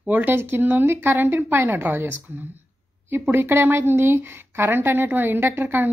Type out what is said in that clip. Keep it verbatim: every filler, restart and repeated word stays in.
Voltage కింద ఉంది, కరెంట్ని పైన డ్రా చేసుకున్నాం. ఇప్పుడు ఇక్కడ ఏమవుతుంది, కరెంట్ అనేటువంటి ఇండక్టర్.